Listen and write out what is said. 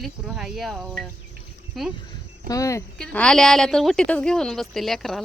लेकरू हा यावं. होय, आल्या आल्या तर उठीतच घेऊन बसते लेकराला.